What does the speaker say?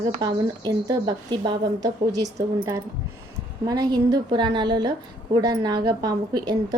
నాగపామును ఎంతో భక్తి భావంతో పూజిస్తూ ఉంటారు. మన హిందూ పురాణాలలో కూడా నాగపాముకు ఎంతో.